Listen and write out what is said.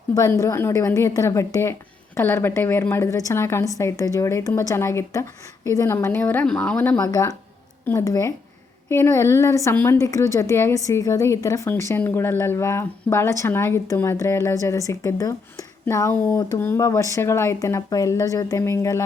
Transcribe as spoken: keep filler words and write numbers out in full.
ಬಂದರು. ನೋಡಿ, ಒಂದೇ ಥರ ಬಟ್ಟೆ, ಕಲರ್ ಬಟ್ಟೆ ವೇರ್ ಮಾಡಿದ್ರು, ಚೆನ್ನಾಗಿ ಕಾಣಿಸ್ತಾ ಇತ್ತು ಜೋಡಿ, ತುಂಬ ಚೆನ್ನಾಗಿತ್ತು. ಇದು ನಮ್ಮ ಮನೆಯವರ ಮಾವನ ಮಗ ಮದುವೆ. ಏನು ಎಲ್ಲರ ಸಂಬಂಧಿಕರು ಜೊತೆಯಾಗಿ ಸಿಗೋದೇ ಈ ಥರ ಫಂಕ್ಷನ್ಗಳಲ್ಲಲ್ವಾ, ಭಾಳ ಚೆನ್ನಾಗಿತ್ತು ಮಾತ್ರ ಎಲ್ಲರ ಜೊತೆ ಸಿಕ್ಕಿದ್ದು. ನಾವು ತುಂಬ ವರ್ಷಗಳಾಯ್ತೇನಪ್ಪ ಎಲ್ಲರ ಜೊತೆ ಮಿಂಗಲ್.